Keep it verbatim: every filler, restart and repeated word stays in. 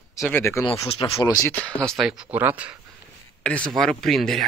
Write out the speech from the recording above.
Se vede că nu a fost prea folosit, asta e curat. Haideți să vă arăt prinderea.